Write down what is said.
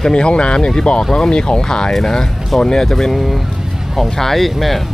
จะมีห้องน้ำอย่างที่บอกแล้วก็มีของขายนะโซนเนี่ยจะเป็นของใช้แม่